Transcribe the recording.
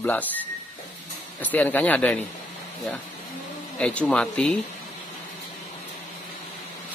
STNK-nya ada ini ya. ECU mati.